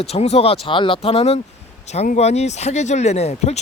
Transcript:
정서가 잘 나타나는 장관이 사계절 내내.